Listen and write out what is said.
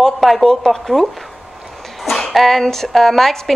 Bought by Goldbach Group. And Mike's been